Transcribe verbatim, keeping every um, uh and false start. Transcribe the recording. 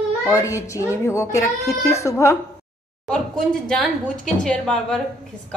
और ये चीनी भिगो के रखी थी सुबह। और कुंज जानबूझ के चेयर बार बार खिसका।